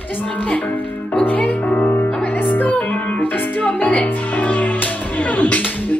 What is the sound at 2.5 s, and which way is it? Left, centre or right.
Music, left.